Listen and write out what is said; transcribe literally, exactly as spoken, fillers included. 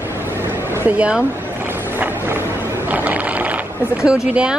Is it yum? Has it cooled you down?